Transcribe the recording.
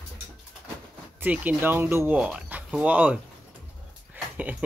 Taking down the wall. Wow.